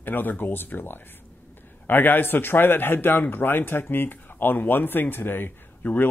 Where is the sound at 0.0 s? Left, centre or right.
Left.